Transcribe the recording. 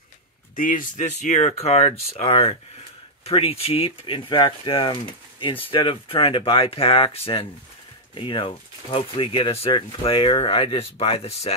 This year of cards are pretty cheap. In fact, instead of trying to buy packs and, you know, hopefully get a certain player, I just buy the set.